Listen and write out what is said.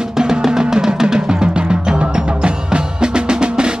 (no speech)